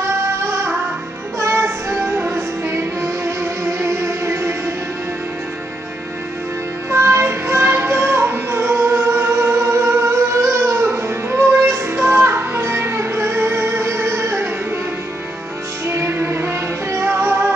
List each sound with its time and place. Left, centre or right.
1.5 s music: right
6.9 s music: right
15.9 s music: right